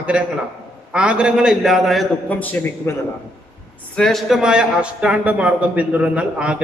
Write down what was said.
ആഗ്രഹങ്ങളാണ്. ആഗ്രഹങ്ങൾ ഇല്ലാതായ ദുഃഖം ശമിക്കുമെന്നുള്ളതാണ്. ശ്രേഷ്ഠമായ അഷ്ടാംഗ മാർഗം പിന്തുടർന്നാൽ.